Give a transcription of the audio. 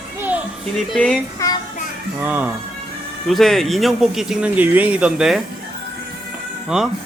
티니핑? 요새 인형 뽑기 찍는 게 유행이던데. 어?